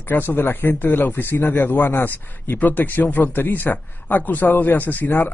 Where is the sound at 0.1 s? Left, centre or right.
Left.